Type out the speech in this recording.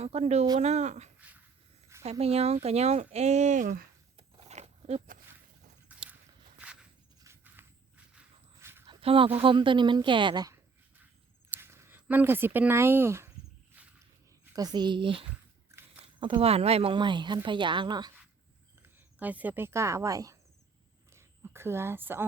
คนดูเนาะ ไผมาย่องก็ย่องเอง อึบ ผักหมอกผักขมตัวนี้มันแก่เลย มันก็สิเป็นใน ก็สิเอาไปหว่านไว้หม่องใหม่ คันไผอยากเนาะ ก็สิเอาไปกล้าไว้ มะเขือสะอ